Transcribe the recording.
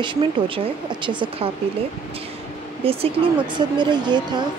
Refreshment हो जाए, अच्छे से खा पी ले। बेसिकली मकसद मेरा ये था।